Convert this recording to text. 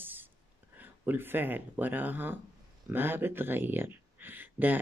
والفعل وراها ما بتغير.